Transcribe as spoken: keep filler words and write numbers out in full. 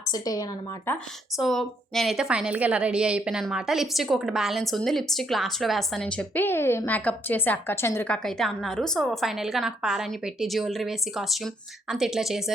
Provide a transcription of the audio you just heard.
Upset అయ్యాను అనమాట. So నేనైతే ఫైనల్గా ఇలా రెడీ అయిపోయాను అనమాట. లిప్స్టిక్ ఒకటి బ్యాలెన్స్ ఉంది, లిప్స్టిక్ లాస్ట్లో వేస్తానని చెప్పి మేకప్ చేసే అక్క చంద్రిక అక్క అయితే అన్నారు. సో ఫైనల్గా నాకు పారాన్ని పెట్టి జ్యువెలరీ వేసి కాస్ట్యూమ్ అంత ఇట్లా చేశారు.